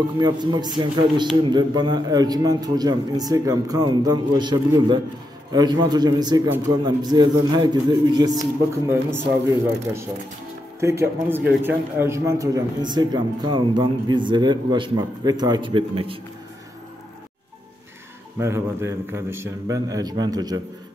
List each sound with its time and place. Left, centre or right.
0.2 s a man's voice: centre
10.8 s a man's voice: centre
18.4 s a man's voice: centre